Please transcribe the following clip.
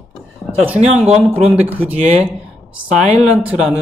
자, 중요한 건 그런데 그 뒤에 silent라는